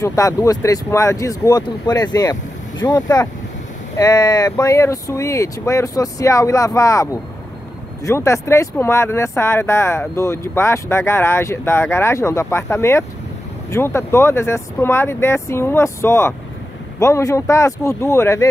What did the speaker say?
Juntar duas, três prumadas de esgoto, por exemplo. Junta banheiro suíte, banheiro social e lavabo. Junta as três prumadas nessa área debaixo da garagem não, do apartamento. Junta todas essas prumadas e desce em uma só. Vamos juntar as gorduras.